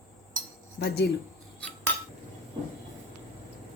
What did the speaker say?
బజ్జీలు.